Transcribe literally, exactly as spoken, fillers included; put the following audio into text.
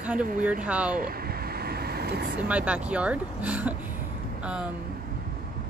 Kind of weird how it's in my backyard. um,